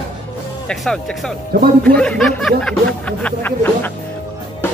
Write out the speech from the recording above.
Cek sound, cek sound. Coba dibuat, dibuat, dibuat, dibuat. Musik terakhir dibuat.